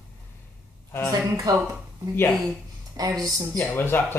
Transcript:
Because they can cope with the air resistance. Yeah, whereas that